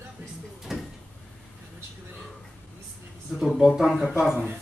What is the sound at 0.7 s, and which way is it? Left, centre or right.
Drawer open or close, centre.